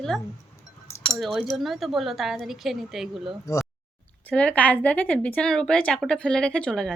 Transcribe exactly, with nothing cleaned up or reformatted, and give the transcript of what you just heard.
ওই ওই জন্যই তো বললো তাড়াতাড়ি খেয়ে নিতে এগুলো। ছেলের কাজ দেখেছেন, বিছানার উপরে চাকুটা ফেলে রেখে চলে গেছে।